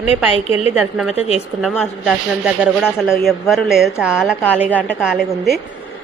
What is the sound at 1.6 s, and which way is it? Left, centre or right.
A woman's voice, centre.